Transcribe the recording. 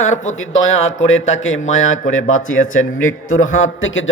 প্রতি দয়া করে তাকে মায়া করে বাঁচিয়েছেন মৃত্যুর হাত থেকে।